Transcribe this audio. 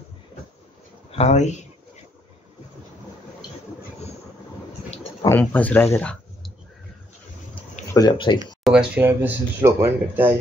हाँ भाई पाँव फंस रहा है तेरा, हो जब सही। तो गाइस फिर अभी स्लो पॉइंट करते हैं।